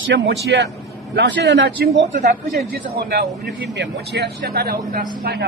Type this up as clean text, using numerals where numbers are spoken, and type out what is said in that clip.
先模切，然后现在呢，经过这台割线机之后呢，我们就可以免模切。现在大家我给大家示范一下。